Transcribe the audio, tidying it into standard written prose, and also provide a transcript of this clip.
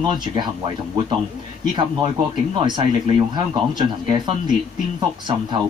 安全嘅行為同活動，以及外國境外勢力利用香港進行嘅分裂、顛覆、滲透。